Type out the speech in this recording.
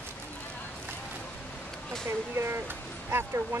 Okay, we can get our, after one.